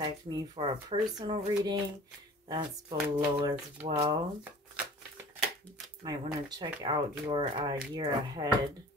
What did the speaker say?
Contact me for a personal reading. That's below as well. Might want to check out your year ahead.